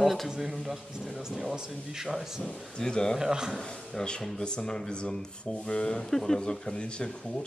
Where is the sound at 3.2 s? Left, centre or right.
Centre.